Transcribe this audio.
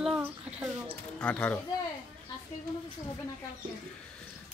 18। 18। আজকে কোনো কিছু হবে না, কালকে।